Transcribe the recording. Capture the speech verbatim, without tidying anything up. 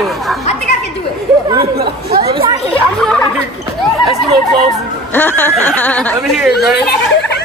I think I can do it. That's a little closer. Let me hear it, Grace.